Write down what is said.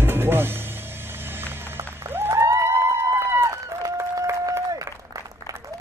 One.